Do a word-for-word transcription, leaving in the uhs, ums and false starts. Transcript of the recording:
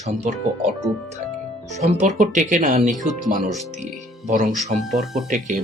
সম্পর্ক অটুট থাকে। সম্পর্ক টেকে না নিখুঁত মানুষ দিয়ে, বরং সম্পর্ক টেকে।